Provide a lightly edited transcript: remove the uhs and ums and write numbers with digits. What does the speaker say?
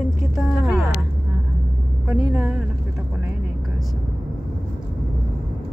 Kita. Kaya? Kanina, nakita ko na yun eh. Kaso.